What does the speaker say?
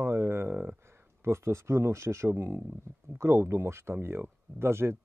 Просто сплюнувши, що кров думав, що там є. Навіть.